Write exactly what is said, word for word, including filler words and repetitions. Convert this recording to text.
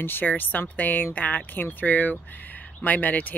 And share something that came through my meditation.